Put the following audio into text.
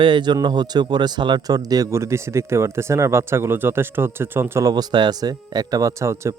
এই জন্য হচ্ছে উপরে সালার চট দিয়ে ঘুরে দিছি, দেখতে পারতেছেন। আর বাচ্চাগুলো যথেষ্ট হচ্ছে চঞ্চল অবস্থায় আছে। একটা বাচ্চা হচ্ছে